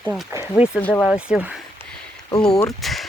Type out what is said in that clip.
Так, висадила ось лорд.